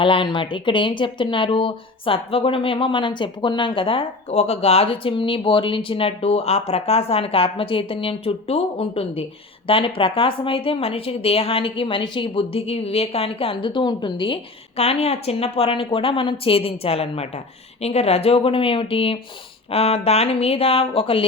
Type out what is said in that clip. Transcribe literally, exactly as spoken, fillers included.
అలా అన్నమాట. ఇక్కడ ఏం చెప్తున్నారు? సత్వగుణమేమో మనం చెప్పుకున్నాం కదా, ఒక గాజు చిమ్నీ బోర్లించినట్టు ఆ ప్రకాశానికి ఆత్మ చైతన్యం చుట్టూ ఉంటుంది. దాని ప్రకాశం అయితే మనిషికి దేహానికి, మనిషికి బుద్ధికి, వివేకానికి అందుతూ ఉంటుంది. కానీ ఆ చిన్న పొరని కూడా మనం ఛేదించాలన్నమాట. ఇంకా రజోగుణం ఏమిటి? దాని మీద ఒక.